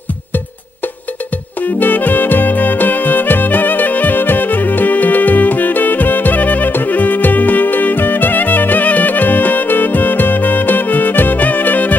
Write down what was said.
(no speech)